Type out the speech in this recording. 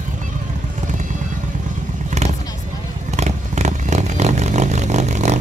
That's a nice bike.